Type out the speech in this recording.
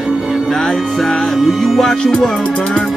And die inside. Will you watch your world burn?